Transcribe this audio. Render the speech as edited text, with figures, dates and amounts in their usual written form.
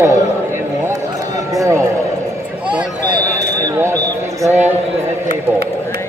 And Washington Girls. Frontline and Washington Girls to the head table.